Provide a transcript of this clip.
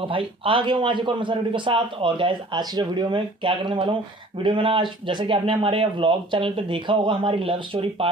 भाई आ गया हूँ आज एक और मजेदार वीडियो के साथ। और गाइस आज की जो वीडियो में क्या करने वाला हूँ, वीडियो में ना आज जैसे कि आपने हमारे व्लॉग चैनल पे देखा होगा हमारी love story part।